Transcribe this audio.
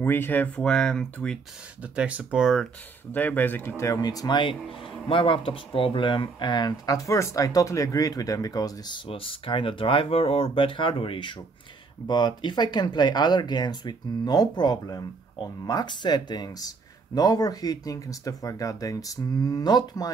We have went with the tech support. They basically tell me it's my laptop's problem, and at first I totally agreed with them because this was kind of driver or bad hardware issue. But if I can play other games with no problem on max settings, no overheating and stuff like that, then it's not my